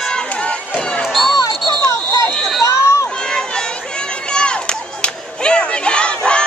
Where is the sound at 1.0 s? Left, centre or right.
Centre.